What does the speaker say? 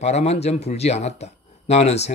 바람 한 점 불지 않았다. 나는.